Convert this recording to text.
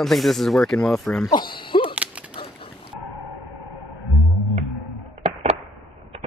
Don't think this is working well for him.